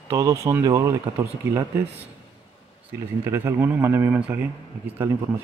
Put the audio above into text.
Todos son de oro de 14 quilates. Si les interesa alguno, mándenme un mensaje. Aquí está la información.